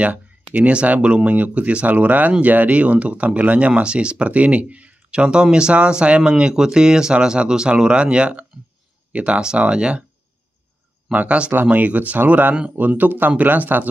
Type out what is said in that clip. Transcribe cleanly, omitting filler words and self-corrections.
Ya, ini saya belum mengikuti saluran, jadi untuk tampilannya masih seperti ini. Contoh misal saya mengikuti salah satu saluran ya, kita asal aja. Maka setelah mengikuti saluran, untuk tampilan status